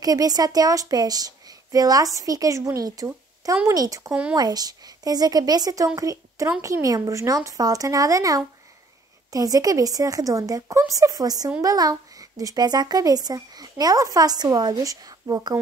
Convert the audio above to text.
Cabeça até aos pés. Vê lá se ficas bonito, tão bonito como és. Tens a cabeça, tronco e membros, não te falta nada não. Tens a cabeça redonda, como se fosse um balão, dos pés à cabeça. Nela faço olhos, boca.